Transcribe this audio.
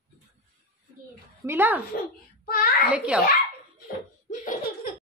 मिला? लेके आओ।